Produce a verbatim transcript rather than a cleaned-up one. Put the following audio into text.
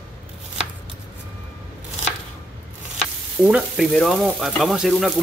Una, primero vamos, vamos a hacer una.